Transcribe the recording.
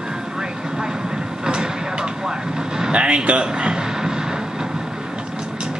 That ain't good.